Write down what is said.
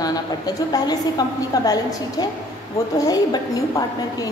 बनाना पड़ता है। जो पहले से कंपनी का बैलेंस शीट है वो तो है ही, but new partner के।